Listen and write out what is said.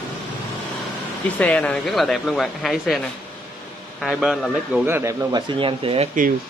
Chiếc xe này rất là đẹp luôn bạn, hai xe nè, hai bên làm led gù rất là đẹp luôn, và xi nhan sẽ kêu.